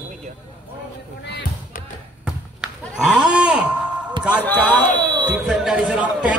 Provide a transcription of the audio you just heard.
Kacau defense dari serang.